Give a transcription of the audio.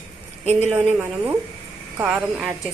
ఇందులోనే మనము కారం యాడ్.